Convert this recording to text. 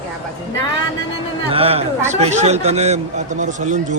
ના ના ના ના ના. ના, સ્પેશિયલ તને આ તમારું સલૂન.